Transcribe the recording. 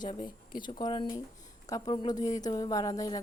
যাবে, কিছু করার নেই। কাপড়গুলো ধুয়ে দিতে হবে, বারান্দায়।